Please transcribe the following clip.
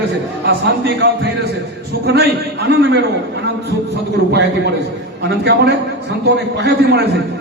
છે. આ શાંતિ કાળ થઈ રહેશે. સુખ નહીં, આનંદ મેળવો. આનંદ સદગુરુ પાસેથી મળે છે. આનંદ ક્યાં મળે? સંતોની પાસેથી મળે છે.